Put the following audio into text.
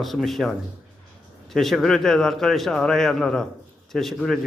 Yansımış yani. Teşekkür ederiz arkadaşlar arayanlara. Teşekkür ediyorum.